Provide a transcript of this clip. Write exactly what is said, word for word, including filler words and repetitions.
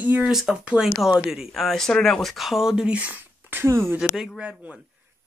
Years of playing Call of Duty. I started out with Call of Duty two, the big red one.